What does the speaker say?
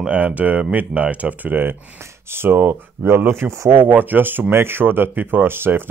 And midnight of today. So we are looking forward just to make sure that people are safe.